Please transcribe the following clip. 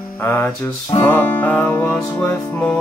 I just thought I was worth more.